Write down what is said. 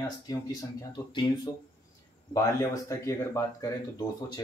अस्थियों की संख्या तो 300। बाल्यावस्था की अगर बात करें तो 206।